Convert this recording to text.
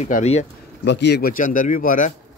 कर रही है। बाकी एक बच्चा अंदर भी पा रहा है।